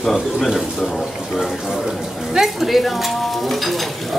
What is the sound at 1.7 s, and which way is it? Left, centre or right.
Speech, centre.